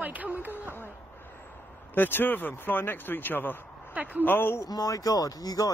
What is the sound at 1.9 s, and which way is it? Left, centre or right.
Speech, left.